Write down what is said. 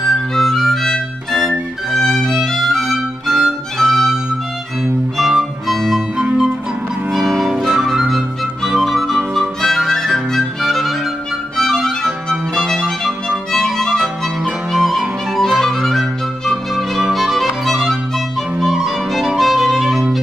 (no speech)